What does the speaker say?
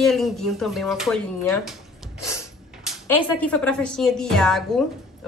E é lindinho também, uma folhinha. Esse aqui foi pra festinha de Iago.